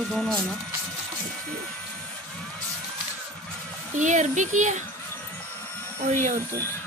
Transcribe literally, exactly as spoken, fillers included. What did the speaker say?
दोनों है ना। ये अरबी की है और ये उर्दू।